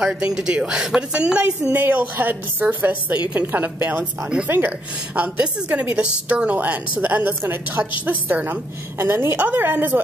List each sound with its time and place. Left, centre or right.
0.0 s a woman's voice: centre
1.7 s a woman's voice: right
7.0 s a woman's voice: right
7.8 s a woman's voice: right
9.0 s a woman's voice: right
9.6 s a woman's voice: right